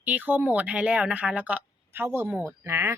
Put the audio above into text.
Eco Mode ให้แล้วนะคะ แล้วก็ Power Mode นะ